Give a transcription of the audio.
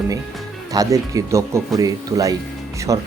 তাদেরকে দক্ষ করে তোলাই সরকার।